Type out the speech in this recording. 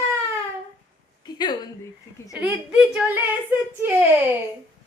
কেমন দেখছি কি ঋদ্ধি চলে এসেছে।